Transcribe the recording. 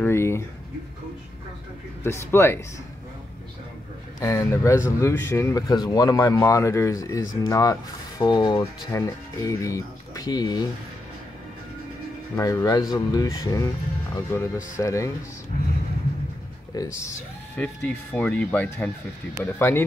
Three displays. And the resolution, because one of my monitors is not full 1080p, my resolution, I'll go to the settings, is 5040 by 1050. But if I need